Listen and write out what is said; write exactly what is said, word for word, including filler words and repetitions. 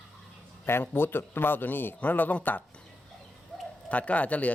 แปลงปูดเบ้าตัวนี้อีกเพราะฉะนั้นเราต้องตัด ตัดก็อาจจะเหลือ